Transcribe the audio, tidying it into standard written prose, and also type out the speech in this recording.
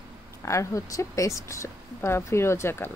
আর হচ্ছে পেস্ট বা ফিরোজা কালার।